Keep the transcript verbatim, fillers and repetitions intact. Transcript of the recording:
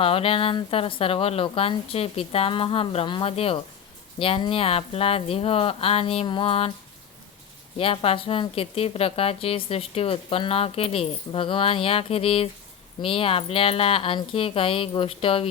पावल्यानंतर सर्व लोकांचे पितामह ब्रह्मदेव यांनी आपला देह आणि मन यापासून किती प्रकारची सृष्टी उत्पन्न केली? भगवान, याखेरीज मी आपल्याला आणखी काही गोष्ट.